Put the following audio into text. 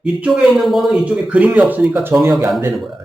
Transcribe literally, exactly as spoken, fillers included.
이쪽에 있는 거는 이쪽에 그림이 없으니까 정의역이 안 되는 거야.